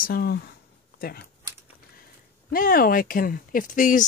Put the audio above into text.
So, there. Now I can, if these